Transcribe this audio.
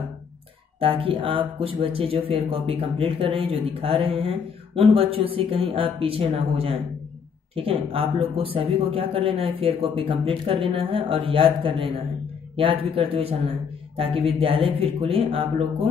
ताकि आप कुछ बच्चे जो fair copy complete कर रहे हैं, जो दिखा रहे हैं, उन बच्चों से कहीं आप पीछे ना हो जाएं। ठीक है, आप लोग को सभी को क्या कर लेना है, fair copy complete कर लेना है और याद कर लेना है, याद भी करते हुए चलना है, ताकि विद्यालय फिर खुले आप लोग को।